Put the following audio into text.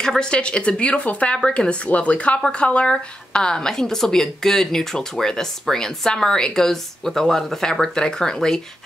Coverstitch. It's a beautiful fabric in this lovely copper color. I think this will be a good neutral to wear this spring and summer. It goes with a lot of the fabric that I currently